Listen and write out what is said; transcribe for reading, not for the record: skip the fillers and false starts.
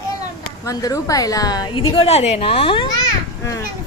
100 రూపాయల? ఇది కూడా అదేనా?